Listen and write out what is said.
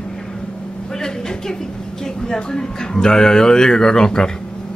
Pues le dije que cuidado con el carro. Ya, yo le dije que cuidado con los carros.